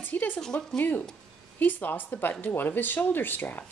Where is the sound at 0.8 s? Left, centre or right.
Left.